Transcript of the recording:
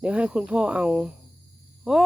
เดี๋ยวให้คุณพ่อเอา โอ้